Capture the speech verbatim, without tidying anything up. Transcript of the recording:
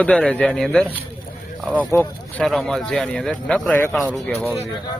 વધારે છે આની અંદર. આવા કોક સારા માલ છે આની અંદર. નકરા એકાણું રૂપિયા ભાવ છે.